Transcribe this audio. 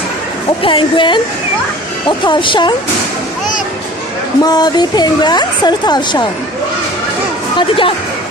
O penguen, o tavşan. Mavi penguen, sarı tavşan. Hadi gel.